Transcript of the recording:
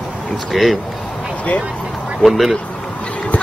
It's game. It's game? 1 minute.